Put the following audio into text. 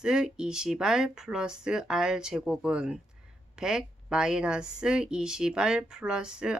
20r 플러스 r 제곱은 100 마이너스 20r 플러스.